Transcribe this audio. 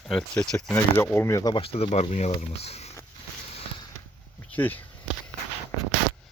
Evet, gerçekten ne güzel olmaya da başladı barbunyalarımız. Okey.